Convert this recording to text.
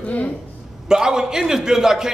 But I wasn't in this building. I came.